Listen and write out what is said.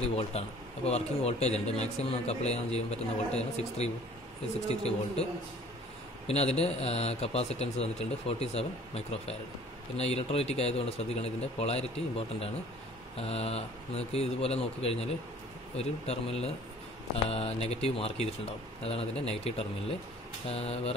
വോൾട്ടാണ്. അപ്പോൾ working voltage ഉണ്ട്. Maximum നമുക്ക് അപ്ലൈ ചെയ്യാൻ പറ്റുന്ന വോൾട്ടേജാണ് 63 വോൾട്ട്. പിന്നെ അതിന്റെ കപ്പാസിറ്റൻസ് വന്നിട്ടുണ്ട് 47 മൈക്രോഫാരഡ്. പിന്നെ ഇലക്ട്രോലൈറ്റിക് ആയതുകൊണ്ട് ശ്രദ്ധിക്കണം, ഇതിന്റെ പൊളാരിറ്റി ഇമ്പോർട്ടന്റ് ആണ്. നിങ്ങൾക്ക് ഇതുപോലെ നോക്കിക്കഴിഞ്ഞാൽ ഒരു terminal negative mark ചെയ്തിട്ടുണ്ടാവും, അതാണ് അതിന്റെ നെഗറ്റീവ് ടെർമിനൽ. വേറെ.